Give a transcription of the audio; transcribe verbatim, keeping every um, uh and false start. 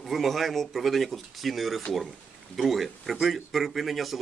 Вимагаємо проведення конституційної реформи. Друге, припи- припинення.